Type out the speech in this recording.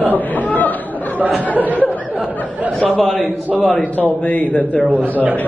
Somebody told me that there was a.